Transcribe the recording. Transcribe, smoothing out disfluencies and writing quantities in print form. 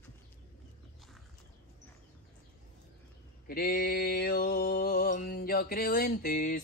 Creo, yo creo en ti.